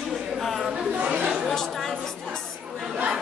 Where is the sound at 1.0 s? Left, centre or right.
Centre.